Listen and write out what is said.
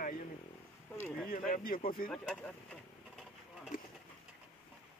Hear mi? Yuh hear mi a bare cussing? Watch, watch, watch.